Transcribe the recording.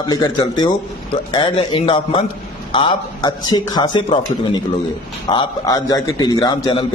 लेकर चलते हो तो at the end of month आप अच्छे खासे प्रॉफिट में निकलोगे। आप आज जाके टेलीग्राम चैनल।